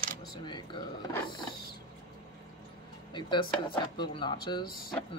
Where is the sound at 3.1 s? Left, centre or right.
Centre.